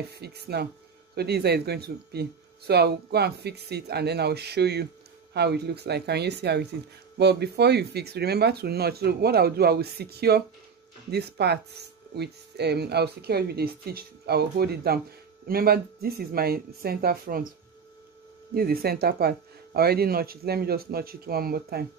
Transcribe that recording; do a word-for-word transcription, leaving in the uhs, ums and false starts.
Fix now. So this is how it's going to be. So I will go and fix it and then I will show you how it looks like. Can you see how it is? But before you fix, remember to notch. So what I'll do, I will secure this part with um I'll secure it with a stitch. I will hold it down. Remember, this is my center front. This is the center part. I already notched it. Let me just notch it one more time.